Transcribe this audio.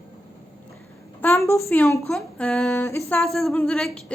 Ben bu fiyonkun isterseniz bunu direkt